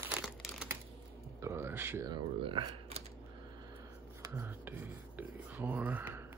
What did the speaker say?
Throw that shit over there. 1, 2, 3, 4.